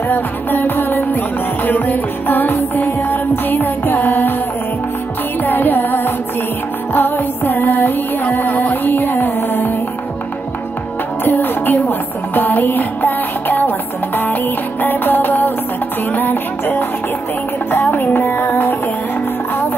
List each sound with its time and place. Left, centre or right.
0.1 s music: left
5.4 s music: left
11.2 s music: left